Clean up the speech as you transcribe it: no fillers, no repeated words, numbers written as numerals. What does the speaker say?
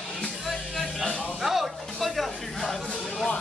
No, get the fuck out of here, guys.